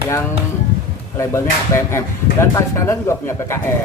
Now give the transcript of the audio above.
Yang labelnya PMM. Dan Pak Iskandar juga punya PKM.